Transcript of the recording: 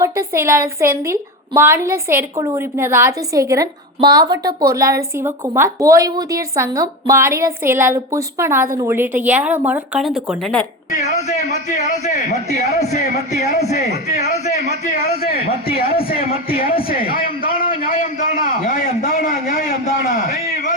மாவட்ட செயலாளர் செந்தில், மாநில செயற்குழு உறுப்பினர் ராஜசேகரன், மாவட்ட பொருளாளர் சிவகுமார், ஓய்வூதியர் சங்கம் மாநில செயலாளர் புஷ்பநாதன் உள்ளிட்ட ஏராளமானோர் கலந்து கொண்டனர். அரசே, மத்திய அரசே, மத்திய அரசே, மத்திய அரசே, மத்திய அரசே, மத்திய அரசே, மத்திய அரசே, மத்திய அரசே, நியாயம் தானா, நியாயம் தானா, நியாயம் தானா, நியாயம் தானா?